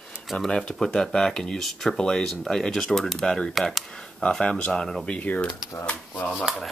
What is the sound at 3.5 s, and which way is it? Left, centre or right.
Speech, centre.